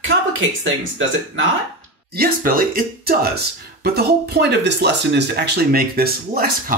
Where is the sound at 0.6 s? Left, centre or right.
Right.